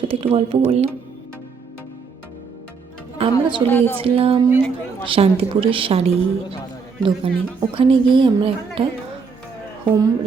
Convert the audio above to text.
সাথে একটু গল্প করলাম। আমরা চলে গেছিলাম শান্তিপুরের শাড়ি দোকানে। ওখানে গিয়ে আমরা একটা হোম।